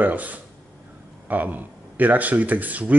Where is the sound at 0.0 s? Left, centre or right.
Right.